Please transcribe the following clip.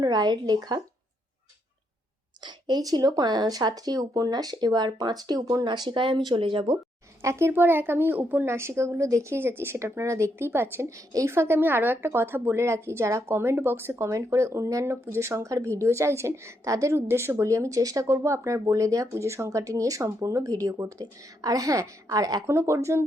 রায়ের লেখা। এই ছিল 7টি উপন্যাস। এবার 5টি উপন্যাসিকায় আমি চলে যাব। একের পর এক আমি উপন্যাসিকাগুলো দেখিয়ে যাচ্ছি, সেটা আপনারা দেখতেই পাচ্ছেন। এই ফাঁকে আমি আরও একটা কথা বলে রাখি, যারা কমেন্ট বক্সে কমেন্ট করে অন্যান্য পুজো সংখ্যার ভিডিও চাইছেন তাদের উদ্দেশ্য বলি, আমি চেষ্টা করব আপনার বলে দেওয়া পুজো সংখ্যাটি নিয়ে সম্পূর্ণ ভিডিও করতে। আর হ্যাঁ, আর এখনও পর্যন্ত